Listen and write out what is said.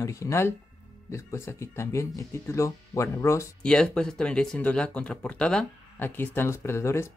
Original. Después aquí también el título Warner Bros. Y ya después esta vendría siendo la contraportada. Aquí están los perdedores.